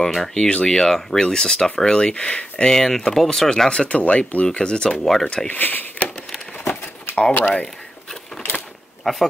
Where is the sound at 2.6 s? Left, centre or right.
Centre.